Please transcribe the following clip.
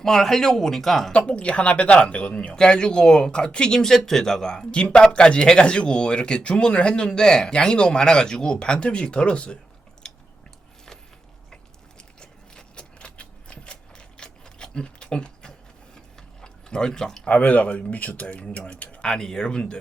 먹방을 하려고 보니까 떡볶이 하나 배달 안 되거든요. 그래가지고 튀김 세트에다가 김밥까지 해가지고 이렇게 주문을 했는데 양이 너무 많아가지고 반틈씩 덜었어요. 맛있다. 밥에다가 미쳤다, 진짜 맛있다. 아니 여러분들.